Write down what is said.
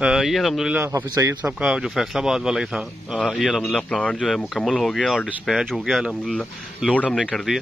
ये अल्हम्दुलिल्लाह हाफिज़ सैयद साहब का जो फैसलाबाद वाला ही था, ये अल्हम्दुलिल्लाह प्लांट जो है मुकम्मल हो गया और डिस्पैच हो गया। अल्हम्दुलिल्लाह लोड हमने कर दिया।